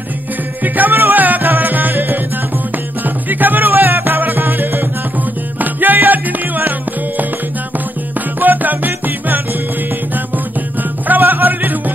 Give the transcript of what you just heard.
Ikabarwa kabargare. Ikabarwa kabargare. Ya ya dini waram. Ko tamiti manu. Rawa orli.